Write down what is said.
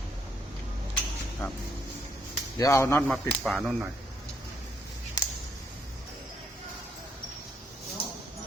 ครับ เดี๋ยวเอาน็อตมาปิดฝานู่นหน่อย